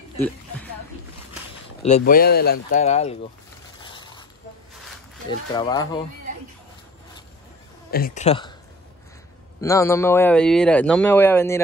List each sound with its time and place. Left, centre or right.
1.8 s speech: centre
3.8 s a sound: centre
5.5 s speech: centre
7.9 s speech: left
9.6 s speech: centre